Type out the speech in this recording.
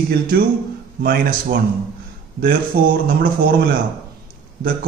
Equal to -1. Therefore നമ്മുടെ formula, the